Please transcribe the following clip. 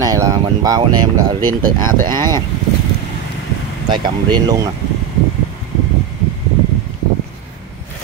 Này là mình bao anh em là riêng từ A tới Á nha. Tay cầm riêng luôn nè.